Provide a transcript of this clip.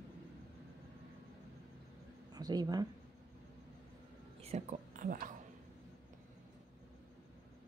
Arriba y saco abajo.